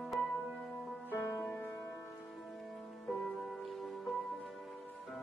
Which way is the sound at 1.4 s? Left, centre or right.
Left.